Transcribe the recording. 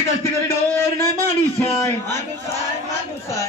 कष्टकरी ढोर नाही माणूस आहे. माणूस आहे, माणूस आहे.